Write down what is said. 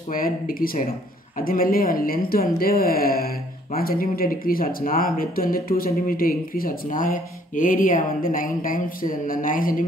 Square degrees ஆகிடும். அதேமாதிரி length வந்து 1 சென்டிமீட்டர் டிக்ரீஸ் ஆச்சுன்னா, பிரெத் வந்து 2 சென்டிமீட்டர் இன்க்ரீஸ் ஆச்சுன்னா, ஏரியா வந்து 9 டைம்ஸ் 9 சென்டிமீட்டர்.